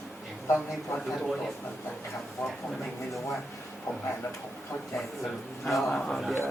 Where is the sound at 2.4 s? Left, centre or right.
Left.